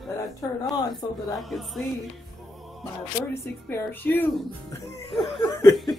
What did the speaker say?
That I turn on so that I can see my 36 pair of shoes.